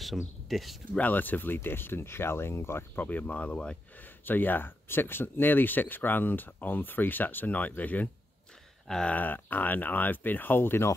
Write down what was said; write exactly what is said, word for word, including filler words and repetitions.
Some dis relatively distant shelling, like probably a mile away. So yeah, six, nearly six grand on three sets of night vision. Uh, and I've been holding off.